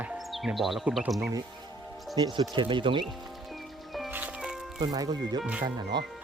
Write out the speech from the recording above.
เนี่ยบ่อแล้วคุณปฐมตรงนี้ นี่สุดเขตมาอยู่ตรงนี้ ต้นไม้ก็อยู่เยอะเหมือนกันนะเนาะ